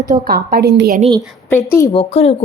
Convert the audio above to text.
కాపాడింది అని ప్రతి ఒక్కరూ.